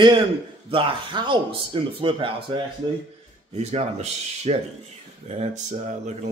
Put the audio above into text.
In the house, in the Fliphouse, actually. He's got a machete. That's looking a